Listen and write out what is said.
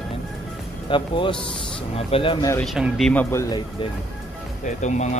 Ayan. Tapos, nga pala, meron siyang dimmable light din. So, itong mga